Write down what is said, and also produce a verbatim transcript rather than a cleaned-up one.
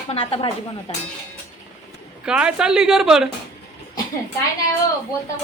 पण आता भाजी बनवताना. काय चालली गडबड? काय नाही हो, बोलता.